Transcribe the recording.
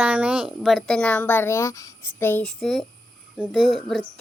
ആണ് ഇവിടുത്തെ ഞാൻ പറയാ സ്പേസ്. ഇത് വൃത്തി.